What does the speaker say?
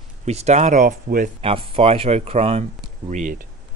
We start off with our phytochrome red.